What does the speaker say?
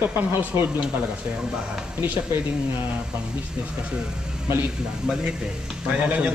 Ito pang household lang talaga, sir. Pang bahay. Hindi siya pwedeng pang business kasi maliit lang. Maliit eh. Kaya lang.